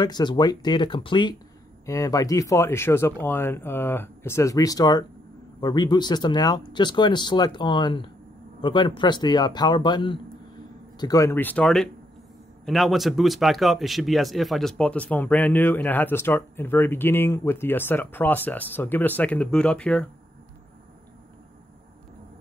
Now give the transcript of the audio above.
It says wipe data complete, and by default it shows up on, it says restart or reboot system now. Just go ahead and select on, or go ahead and press the power button to go ahead and restart it. And now once it boots back up, it should be as if I just bought this phone brand new and I have to start in the very beginning with the setup process. So give it a second to boot up here.